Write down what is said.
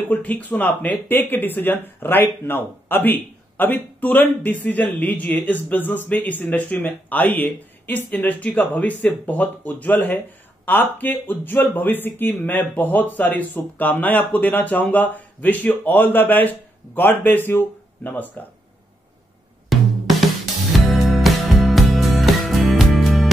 बिल्कुल ठीक सुना आपने, take a decision right now. अभी अभी तुरंत डिसीजन लीजिए, इस बिजनेस में, इस इंडस्ट्री में आइए। इस इंडस्ट्री का भविष्य बहुत उज्जवल है। आपके उज्जवल भविष्य की मैं बहुत सारी शुभकामनाएं आपको देना चाहूंगा। Wish you all the best, God bless you. नमस्कार।